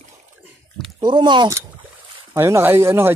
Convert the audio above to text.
Turo mo. Ayun na kay ano kay.